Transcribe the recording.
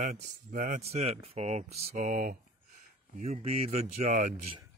That's it, folks. So you be the judge.